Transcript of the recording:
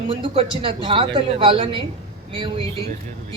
ముందుకొచ్చిన దాతలు వల్లనే మేము ఇది.